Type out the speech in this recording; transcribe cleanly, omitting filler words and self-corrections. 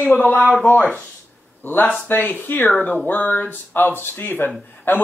With a loud voice, lest they hear the words of Stephen. And